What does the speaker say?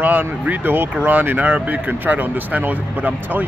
Read the whole Quran in Arabic and try to understand all. But I'm telling